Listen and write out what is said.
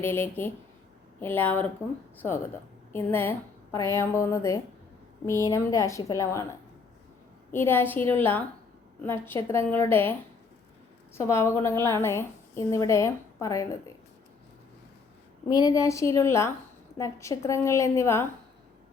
വീഡിയോയിലേക്ക് എല്ലാവർക്കും സ്വാഗതം. ഇന്ന് പറയാൻ പോകുന്നത് മീനം രാശിഫലമാണ്. ഈ രാശിയിലുള്ള നക്ഷത്രങ്ങളുടെ സ്വഭാവ ഗുണങ്ങളാണ് ഇന്നിവിടെ പറയുന്നത്. മീനരാശിയിലുള്ള നക്ഷത്രങ്ങൾ എന്നിവ.